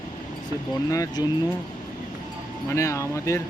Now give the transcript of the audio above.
সে বন্যার জন্য মানে আমাদের।